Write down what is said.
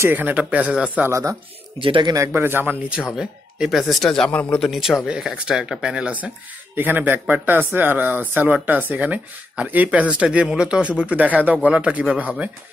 এখানে একটা প্যাসেজ আছে আলাদা, যেটা কিনা একবারে জামার নিচে হবে। এই প্যাসেজটা জামার মূলত নিচে হবে, এক্সট্রা একটা প্যানেল আছে। এখানে ব্যাক পার্টটা আছে আর সালোয়ারটা আছে এখানে। আর এই প্যাসেজটা দিয়ে মূলত শুধু একটু দেখায় দাও গলাটা কিভাবে হবে।